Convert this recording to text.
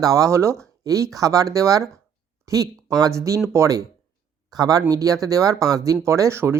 দেওয়া হলো। এই খাবার দেওয়ার ঠিক 5 দিন পরে, খাবার মিডিয়াতে দেওয়ার 5 দিন পরে শরীর।